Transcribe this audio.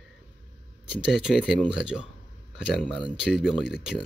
진짜 해충의 대명사죠. 가장 많은 질병을 일으키는.